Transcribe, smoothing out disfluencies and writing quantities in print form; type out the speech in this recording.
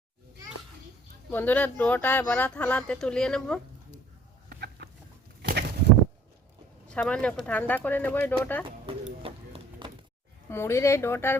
বন্ধুরা, ডোটা এবার থালাতে তুলিয়ে নেব। সামান্য একটু ঠান্ডা করে নেব এই ডোটা। মুড়ির এই ডোটার।